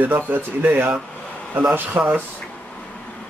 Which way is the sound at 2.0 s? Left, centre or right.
Right.